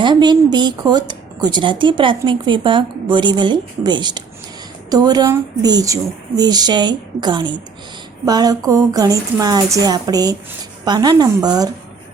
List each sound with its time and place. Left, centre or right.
0.0 s a woman's voice: centre